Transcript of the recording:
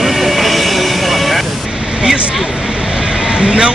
Isto não.